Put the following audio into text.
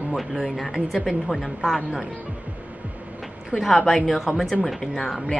หมดเลยนะ อันนี้จะเป็นโทนน้ำตาลหน่อย คือทาไปเนื้อเขามันจะเหมือนเป็นน้ำเลย